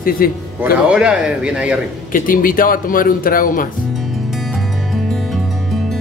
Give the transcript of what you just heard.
Sí. Por ahora viene ahí arriba. Que te invitaba a tomar un trago más.